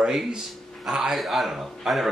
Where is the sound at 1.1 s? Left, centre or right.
Centre.